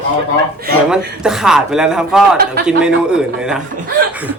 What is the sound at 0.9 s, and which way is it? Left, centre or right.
A man's voice, centre.